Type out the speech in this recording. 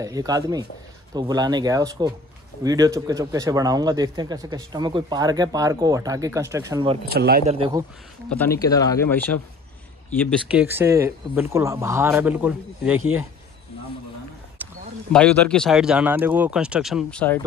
एक आदमी तो बुलाने गया उसको, वीडियो चुपके चुपके से बनाऊंगा, देखते हैं कैसे कैसे सिस्टम है। कोई पार्क है, पार्क को हटा के कंस्ट्रक्शन वर्क चल रहा है इधर। देखो पता नहीं किधर आ गए भाई साहब, ये बिश्केक से बिल्कुल बाहर है बिल्कुल। देखिए भाई उधर की साइड जाना है, देखो कंस्ट्रक्शन साइट।